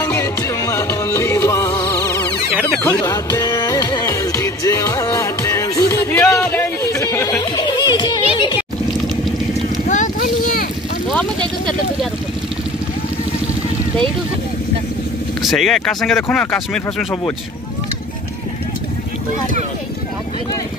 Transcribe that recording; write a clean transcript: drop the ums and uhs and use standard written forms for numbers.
ଇଆଡ଼େ ଦେଖ। ସେଇଗା ଏକା ସାଙ୍ଗେ ଦେଖ ନା, କାଶ୍ମୀର ଫାଶ୍ମୀର ସବୁ ଅଛି।